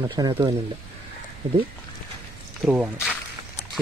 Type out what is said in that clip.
കണക്ഷനകത്ത് വന്നില്ല. ഇത് ത്രൂ ആണ്.